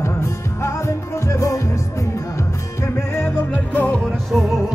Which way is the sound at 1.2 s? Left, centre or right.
Left.